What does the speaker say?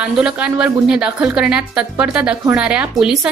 आंदोलकांवर गुन्हे दाखल करण्यात तत्परता दाखवणाऱ्या पोलिसांची.